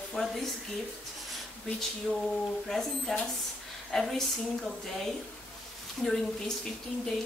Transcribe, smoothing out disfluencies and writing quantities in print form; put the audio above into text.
For this gift which you present us every single day during these 15 days.